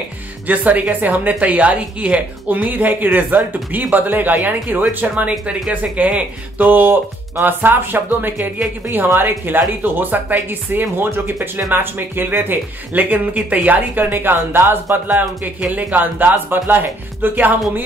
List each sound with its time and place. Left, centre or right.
0.5 s speech: right